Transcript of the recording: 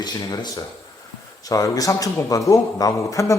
진행을 했어요. 자, 여기 3층 공간도 나무 편면.